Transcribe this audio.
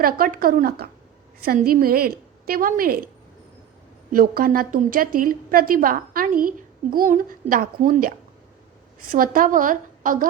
प्रकट करू नका. संधी मिळेल तेव्हा मिळेल. लोकांना तुमच्यातील प्रतिभा आणि गुण दाखवून द्या. स्वतःवर.